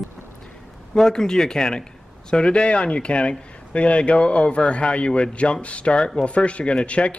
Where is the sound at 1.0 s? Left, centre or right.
Centre.